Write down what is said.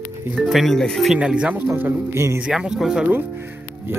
Finalizamos con salud, iniciamos con salud. Y